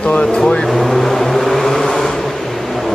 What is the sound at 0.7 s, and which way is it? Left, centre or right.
Vehicle, centre.